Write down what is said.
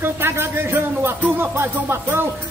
Cantar gaguejando, a turma faz zombação.